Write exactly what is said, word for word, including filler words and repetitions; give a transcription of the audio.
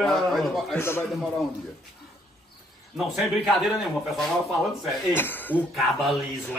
Ainda, ainda vai demorar um dia. Não, sem brincadeira nenhuma, pessoal, tava falando sério. Ei, o caba liso.